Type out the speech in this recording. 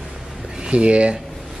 Here.